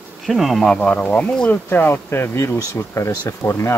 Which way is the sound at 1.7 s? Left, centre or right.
Left.